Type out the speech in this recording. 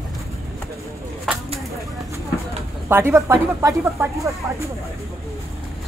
पाठी बघ, पाठी बघ, पाठी बघ, पाठी बघ, पाठी बघ.